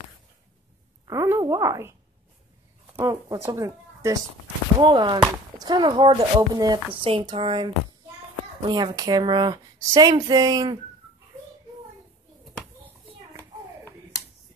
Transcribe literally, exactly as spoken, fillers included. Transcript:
I don't know why. Well, let's open this. Hold on. It's kind of hard to open it at the same time when you have a camera. Same thing.